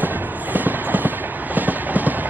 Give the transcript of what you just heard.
(no speech)